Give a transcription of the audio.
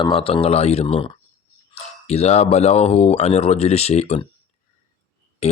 തങ്ങളായിരുന്നു. ഇദാ ബലഗഹു അനിർ റജുലി ഷൈഉൻ.